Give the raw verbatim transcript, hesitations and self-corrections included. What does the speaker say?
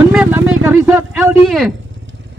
Met lami ka resort L D A.